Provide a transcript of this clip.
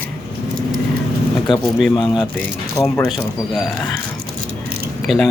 Nagka-problema ang ating compressor pag kailangan.